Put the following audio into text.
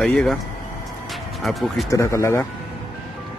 बताइएगा आपको किस तरह का लगा।